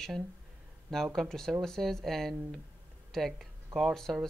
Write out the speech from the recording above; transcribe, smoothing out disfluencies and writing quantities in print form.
Now come to services and take cart service.